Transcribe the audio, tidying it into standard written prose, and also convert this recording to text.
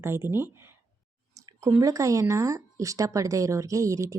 ಇದ್ದೀನಿ. ಕುಂಬಳಕಾಯನ್ನು ಇಷ್ಟಪಡದೇ ಇರೋರಿಗೆ ಈ ರೀತಿ.